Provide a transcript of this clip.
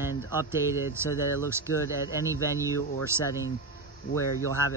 And updated so that it looks good at any venue or setting where you'll have it.